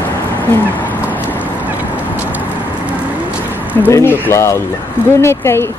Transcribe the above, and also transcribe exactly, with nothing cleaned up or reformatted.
Yan. Gunit. Laul. Gunit kay.